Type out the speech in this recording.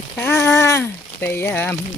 พาไปยาม